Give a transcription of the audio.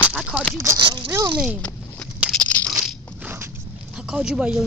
I called you by your real name. I called you by your